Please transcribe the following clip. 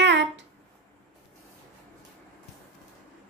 Cat.